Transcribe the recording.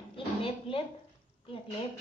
เปียกเล็บ เล็บ เปียกเล็บ